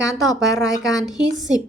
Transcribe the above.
การต่อไปรายการที่